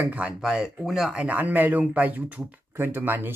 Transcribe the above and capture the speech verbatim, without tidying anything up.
Kann, weil ohne eine Anmeldung bei YouTube könnte man nicht.